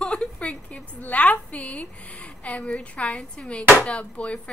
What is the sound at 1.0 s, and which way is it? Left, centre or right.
A woman's voice, left.